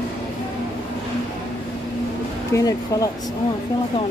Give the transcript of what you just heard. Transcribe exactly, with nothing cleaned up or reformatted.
Bernard Phillips. Oh, I feel like I want